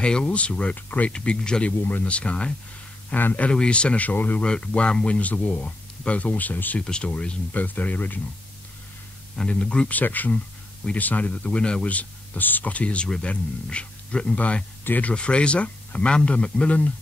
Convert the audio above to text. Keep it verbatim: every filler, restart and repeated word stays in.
Hales, who wrote Great Big Jelly Warmer in the Sky, and Eloise Senechal, who wrote Wham Wins the War, both also super stories and both very original. And in the group section, we decided that the winner was The Scotties' Revenge, written by Deirdre Fraser, Amanda Macmillan,